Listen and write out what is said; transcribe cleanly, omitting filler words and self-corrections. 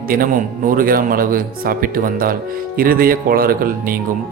தினமும் 100 கிராம் அளவு சாப்பிட்டு வந்தால் இருதய கோளாறுகள் நீங்கும்.